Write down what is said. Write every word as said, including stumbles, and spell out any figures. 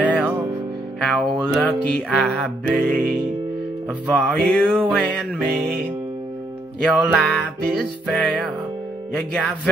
How lucky I be for you and me. Your life is fair. You got.